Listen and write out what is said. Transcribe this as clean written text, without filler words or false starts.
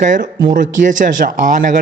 കയർ മുറുക്കിയ ശേഷം ആനകൾ.